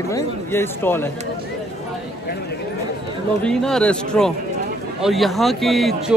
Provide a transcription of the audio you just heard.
में ये स्टॉल है लोवीना रेस्टोरेंट, और यहाँ की जो